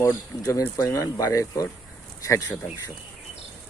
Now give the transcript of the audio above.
মোট জমির পরিমাণ 12 একর 60 শতাংশ।